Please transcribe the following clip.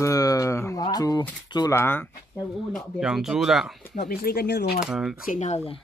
是猪栏，养猪的。那边是一个牛笼啊，现那个。